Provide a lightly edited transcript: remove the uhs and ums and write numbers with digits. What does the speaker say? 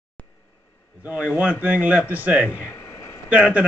There's only one thing left to say. Dun, dun,